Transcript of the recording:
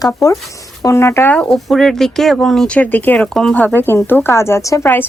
কাপড়। ওড়নাটা উপরের দিকে এবং নিচের দিকে এরকম ভাবে কিন্তু কাজ আছে। প্রাইস।